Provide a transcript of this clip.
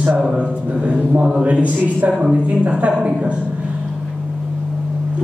De modo belicista con distintas tácticas.